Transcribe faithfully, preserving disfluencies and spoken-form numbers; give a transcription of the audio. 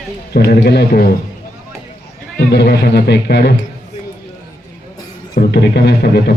चढत गेलाय तो सुंदरगाव संघाचा एक खेळाडू, परंतु रिकाम्या.